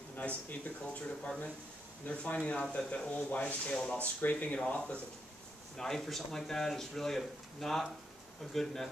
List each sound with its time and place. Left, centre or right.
0.1 s speech: left
3.3 s rub: left
3.7 s speech: centre
4.0 s speech: left
5.8 s speech: centre